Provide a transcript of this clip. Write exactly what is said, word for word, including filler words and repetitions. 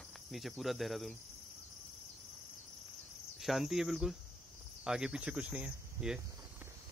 नीचे पूरा देहरादून। शांति है बिल्कुल, आगे पीछे कुछ नहीं है। ये।